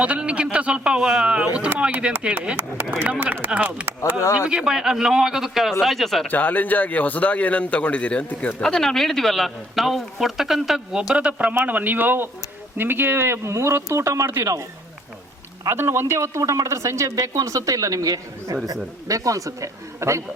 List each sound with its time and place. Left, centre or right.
0.0 s a man's voice: centre
3.8 s a man's voice: right
4.4 s a man's voice: centre
6.2 s a man's voice: left
8.6 s a man's voice: centre; by 14.3 s right
15.7 s speech: right
16.4 s speech: right
16.6 s speech: right